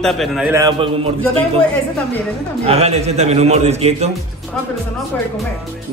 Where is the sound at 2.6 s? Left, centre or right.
Centre.